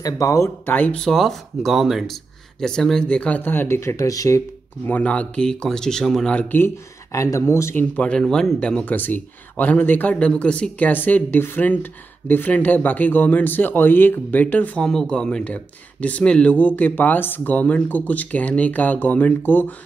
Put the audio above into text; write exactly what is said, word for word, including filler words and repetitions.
About types of governments. जैसे हमने देखा था dictatorship, monarchy, constitutional monarchy and the most important one democracy. और हमने देखा डेमोक्रेसी कैसे डिफरेंट डिफरेंट है बाकी गवर्नमेंट से, और ये एक better form of government है जिसमें लोगों के पास गवर्नमेंट को कुछ कहने का, गवर्नमेंट को।